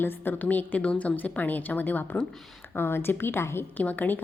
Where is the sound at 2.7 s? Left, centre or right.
Left.